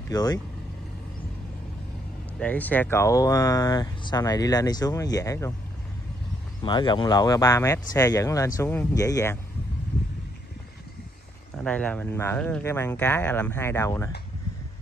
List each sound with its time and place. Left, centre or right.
0.1 s speech: centre
2.3 s speech: centre
6.6 s speech: centre
11.5 s speech: centre